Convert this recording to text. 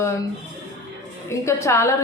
ఇంకా చాలా.